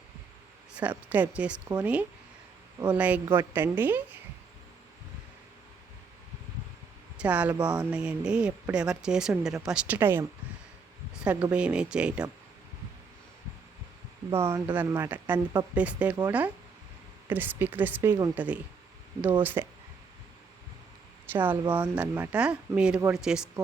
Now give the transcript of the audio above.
Subscribe చేసుకొని ఓ like కొట్టండి. చాలా బాగున్నాయండి. ఎప్పుడు ఎవరు చేసి ఉండరు, ఫస్ట్ టైం సగ్గుబియ్యం వేసి చేయటం బాగుంటుంది అనమాట. కందిపప్పు వేస్తే కూడా క్రిస్పీ క్రిస్పీగా ఉంటుంది దోశ, చాలా బాగుందన్నమాట. మీరు కూడా చేసుకో.